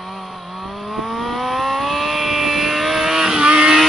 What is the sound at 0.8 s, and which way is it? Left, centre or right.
Vehicle, centre.